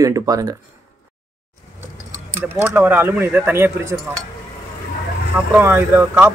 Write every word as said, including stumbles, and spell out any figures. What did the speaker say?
பாருங்கள். இந்த போர்டில் வர அலுமினியத்தை தனியாக பிரிச்சிடணும். அப்புறம் இதில் காப்பர்.